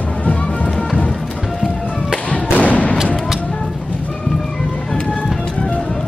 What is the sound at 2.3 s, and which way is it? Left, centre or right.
Thump, left.